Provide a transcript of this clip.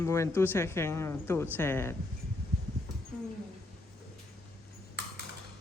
บ่แม่นตู้แช่แข็ง ตู้แช่